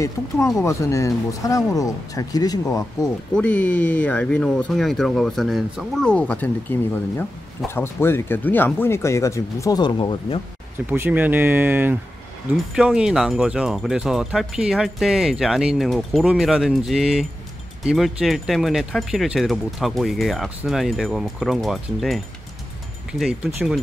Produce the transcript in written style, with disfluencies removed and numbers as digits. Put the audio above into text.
통통한 거 봐서는 뭐 사랑으로 잘 기르신 것 같고, 꼬리 알비노 성향이 들어간 거 봐서는 썬글로우 같은 느낌이거든요. 좀 잡아서 보여드릴게요. 눈이 안 보이니까 얘가 지금 무서워서 그런 거거든요. 지금 보시면은 눈병이 난 거죠. 그래서 탈피할 때 이제 안에 있는 뭐 고름이라든지 이물질 때문에 탈피를 제대로 못하고 이게 악순환이 되고 뭐 그런 것 같은데, 굉장히 이쁜 친구인데.